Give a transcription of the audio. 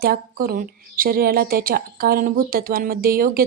त्याग करून शरीराला त्याच्या कारणभूत तत्वांमध्ये योग्य.